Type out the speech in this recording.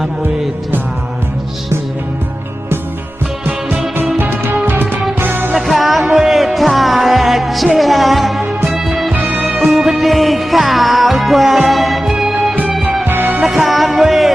မွေးထားချစ် နှခမ်းမွေးထားချစ် ဥပဒေခါကွယ် နှခမ်းမွေး။